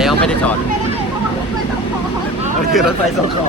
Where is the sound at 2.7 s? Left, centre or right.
Centre.